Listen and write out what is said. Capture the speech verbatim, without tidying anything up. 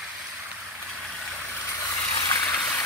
(no speech)